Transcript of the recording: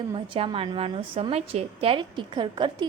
મજા માણવાનો સમય છે ત્યારે તીખર કરતી.